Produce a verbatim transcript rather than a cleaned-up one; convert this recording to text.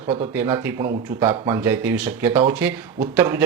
અથવા તો તેનાથી પણ ઊંચું તાપમાન જાય તેવી શક્યતાઓ છે. ઉત્તર ગુજરાત.